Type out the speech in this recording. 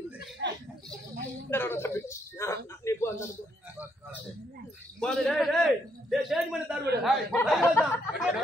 நீ போ, அந்த போ. டேய் டேய் டேய், சேஞ்ச் பண்ணி தருவேன்.